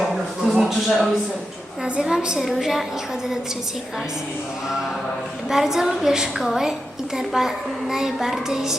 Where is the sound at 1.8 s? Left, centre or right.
Centre.